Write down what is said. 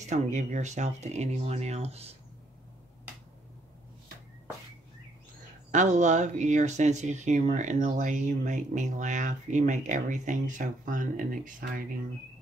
Don't give yourself to anyone else. I love your sense of humor and the way you make me laugh. You make everything so fun and exciting.